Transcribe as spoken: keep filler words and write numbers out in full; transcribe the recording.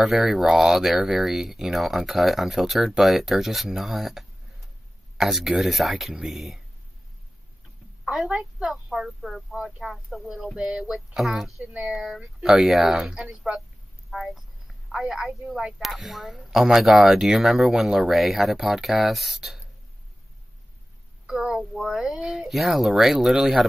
Very raw, they're very, you know, uncut, unfiltered, but they're just not as good as I can be. I like the Harper podcast a little bit with Oh, Cash in there oh yeah. and his brother. I, I do like that one. Oh my God, do you remember when Lorray had a podcast? Girl, what? Yeah, Lorray literally had a